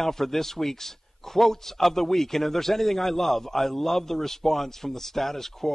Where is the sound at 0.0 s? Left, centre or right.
Centre.